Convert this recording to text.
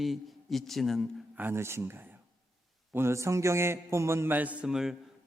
있지는 않으신가요? 오늘 성경의 본문 말씀을